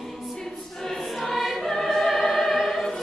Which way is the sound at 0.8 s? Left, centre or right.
Centre.